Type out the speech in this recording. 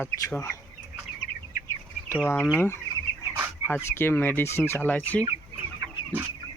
পাচ্ছ। তো আমি আজকে মেডিসিন চালাইছি।